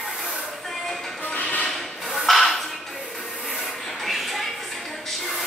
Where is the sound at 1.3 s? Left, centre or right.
Left.